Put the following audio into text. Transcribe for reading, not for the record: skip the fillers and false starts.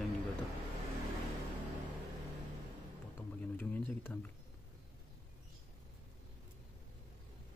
Juga tuh. Potong bagian ujungnya ini saja kita ambil.